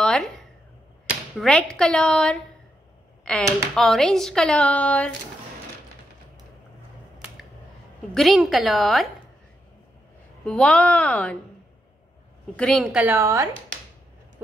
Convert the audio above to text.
Red color and orange color. Green color 1. Green color.